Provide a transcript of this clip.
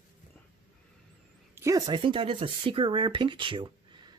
Yes, I think that is a secret rare Pikachu.